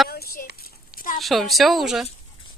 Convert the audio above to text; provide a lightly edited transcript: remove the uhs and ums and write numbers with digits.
Що, все уже?